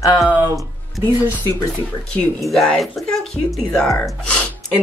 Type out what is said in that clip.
These are super, super cute, you guys. Look how cute these are. And